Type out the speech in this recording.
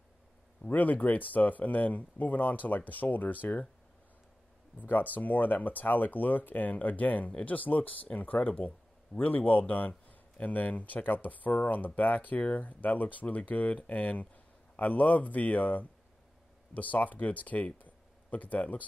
Really great stuff. And then moving on to like the shoulders here, we've got some more of that metallic look, and again, it just looks incredible. Really well done. And then check out the fur on the back here. That looks really good. And I love the Softgoods cape. Look at that. Looks